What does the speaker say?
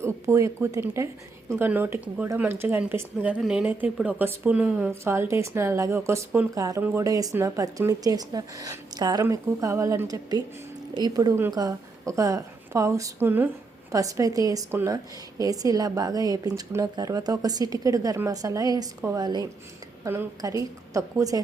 ఉప్పు ఎక్కువ తింటే ఇంకా నోటికి కూడా మంచిగా అనిపిస్తుంది కదా. నేనైతే ఇప్పుడు ఒక స్పూను సాల్ట్ వేసిన, అలాగే ఒక స్పూన్ కారం కూడా వేసిన, పచ్చిమిర్చి వేసిన, కారం ఎక్కువ కావాలని చెప్పి. ఇప్పుడు ఇంకా ఒక పావు స్పూను పసుపు అయితే వేసుకున్నా. వేసి ఇలా బాగా వేపించుకున్న తర్వాత ఒక చిటికెడు గరం మసాలా వేసుకోవాలి. మనం కర్రీ తక్కువ.